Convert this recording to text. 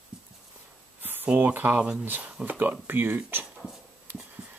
4 carbons, we've got bute.